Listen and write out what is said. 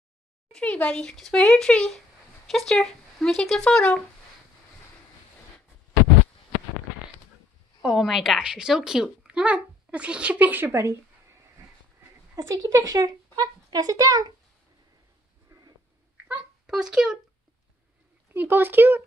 Tree, buddy. Just wear your tree. Chester, let me take a photo. Oh my gosh, you're so cute. Come on, let's take your picture, buddy. Let's take your picture. Come on, gotta sit down. Come on, pose cute. Can you pose cute?